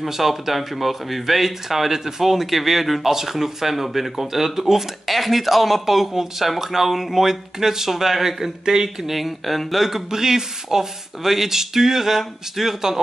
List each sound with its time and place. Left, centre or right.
0.0 s speech: centre